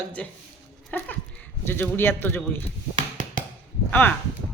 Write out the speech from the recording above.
লাগছে জোজো বুড়ি আর তোজো বুড়ি। আমা।